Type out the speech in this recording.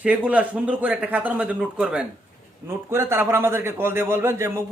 সেগুলো সুন্দর করে একটা খাতার মধ্যে নোট করবেন। নোট করে তারপর আমাদেরকে কল দিয়ে বলবেন যে।